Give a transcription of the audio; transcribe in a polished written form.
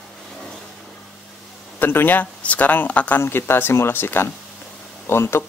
Tentunya sekarang akan kita simulasikan untuk